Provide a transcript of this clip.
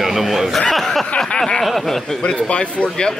No more. But it's buy four, get